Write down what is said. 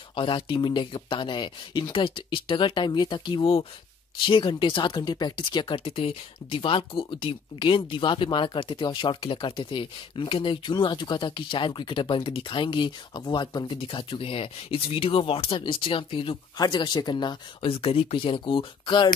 और आज team India के कप्तान है। इनका स्ट्रगल टाइम ये था कि वो 6 घंटे 7 घंटे प्रैक्टिस किया करते थे, गेंद दीवार पे मारा करते थे और शॉट खेला करते थे। उनके अंदर एक जुनून आ चुका था कि शायद क्रिकेटर बन के दिखाएंगे और वो आज बन के दिखा चुके हैं। इस वीडियो को व्हाट्सएप, इंस्टाग्राम, फेसबुक हर जगह शेयर करना और इस गरीब के चैनल को कर।